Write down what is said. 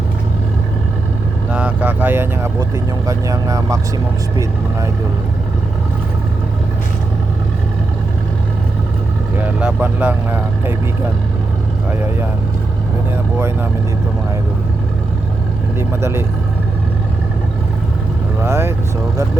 Nakakaya niyang abutin yung kanyang maximum speed, mga idol. Kaya laban lang, kaibigan. Kaya yan. Ganyan ang buhay namin dito, mga idol. Hindi madali. Alright, so God bless.